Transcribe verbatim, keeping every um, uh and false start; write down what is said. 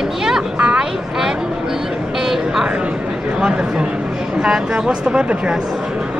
Near, I N E A R. Wonderful. And uh, what's the web address?